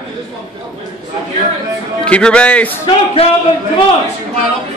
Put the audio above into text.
Keep your base. Go, Calvin. Come on.